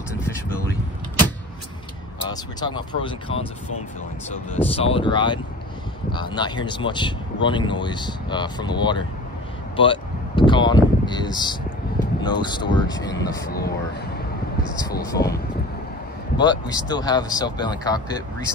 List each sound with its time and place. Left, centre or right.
2.2 s speech: centre
4.6 s speech: centre
9.8 s a sound: centre
12.2 s speech: centre
13.5 s speech: left
14.8 s speech: centre